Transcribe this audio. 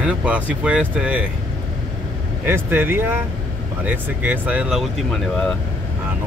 Bueno, pues así fue este día. Parece que esa es la última nevada. Ah, no.